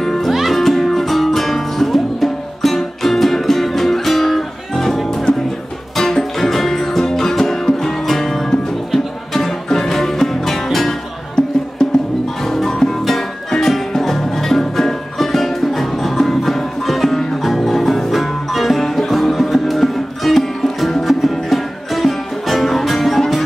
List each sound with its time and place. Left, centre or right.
0.0 s music: centre
0.6 s music: centre
11.8 s music: centre
12.4 s music: centre